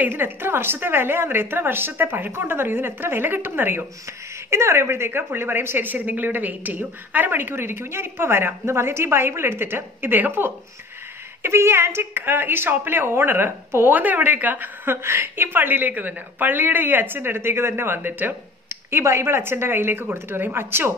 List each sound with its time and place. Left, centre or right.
0.0 s a woman's voice: right
4.5 s a woman's voice: right